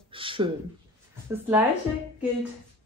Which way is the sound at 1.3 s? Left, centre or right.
Centre.